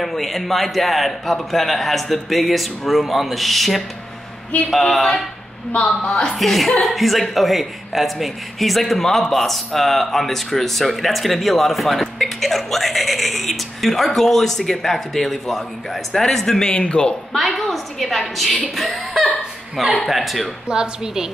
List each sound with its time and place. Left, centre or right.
0.0 s speech: centre
5.7 s a woman's voice: left
6.3 s speech: centre
16.6 s speech: left
17.4 s speech: centre
20.6 s a woman's voice: centre